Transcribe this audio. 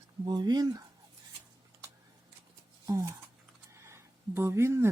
Бо він не